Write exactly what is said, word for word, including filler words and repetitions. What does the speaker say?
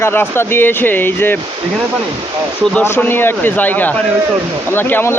রাস্তা দিয়ে এসে এই যে সুদর্শনীয় একটি জায়গা, আমরা কেমন।